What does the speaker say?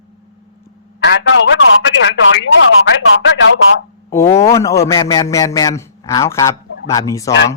59 มันออกไปที่หันต่ออยู่ว่าออกไปออกได้เจ้าต่อ โอ้ เออ แม่น แม่น แม่น แม่น เอาครับ บาดนี้สอง